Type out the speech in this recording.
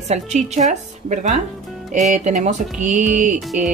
Salchichas, ¿verdad? Tenemos aquí